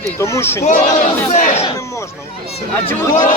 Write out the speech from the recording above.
Тому що не можна. А чому?